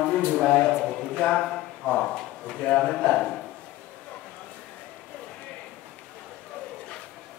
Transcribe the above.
你入来服务伫遮，吼，有一个人咧等。